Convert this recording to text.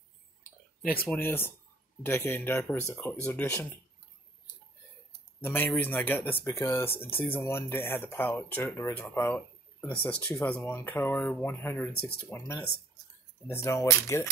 Next one is Decade in Diapers, the Collector's Edition. The main reason I got this because in season 1 didn't have the pilot to it, the original pilot. And it says 2001 color, 161 minutes. And this is the only way to get it.